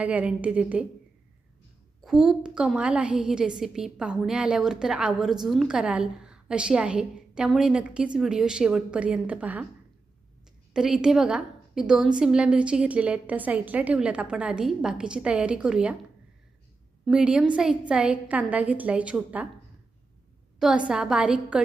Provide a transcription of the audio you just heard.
Guarantee देते. खूप कमाल आहे ही रेसिपी, पाहुणे आल्यावर तर आवर्जून कराल अशी आहे, त्यामुळे नक्कीच व्हिडिओ शेवटपर्यंत पहा. तर इथे बघा, मी 2 सिमला मिरची घेतलेल्या आहेत, त्या साईडला ठेवल्यात. आपण आधी बाकीची तयारी करूया. मीडियम साईजचा एक कांदा घेतला आहे छोटा, तो असा बारीक कट.